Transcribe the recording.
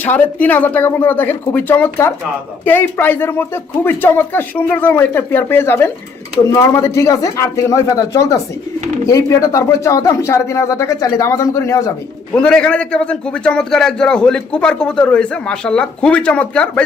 3500 টাকা। বন্ধুরা দেখেন খুবই চমৎকার, এই প্রাইজের মধ্যে খুবই চমৎকার সুন্দরতম একটা পেয়ার পেয়ে যাবেন। তো নর্মালি ঠিক আছে, 8 থেকে 9 ফেদার চলতেছে এই পেয়ারটা। তারপর চাওয়া দাম 3500 টাকা, চাইলে দামাদামি করে নেওয়া যাবে। বন্ধুরা এখানে দেখতে পাচ্ছেন খুবই চমৎকার এক জোড়া হোলি কুপার কবুতর রয়েছে, মাশাআল্লাহ খুবই চমৎকার। ভাই।